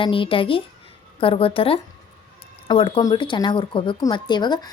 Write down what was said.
ನೀಟಾಗಿ ಕರ್ಗೋ ಥರ ಒಡ್ಕೊಂಬಿಟ್ಟು ಚೆನ್ನಾಗಿ ಹುರ್ಕೋಬೇಕು. ಮತ್ತು ಇವಾಗ.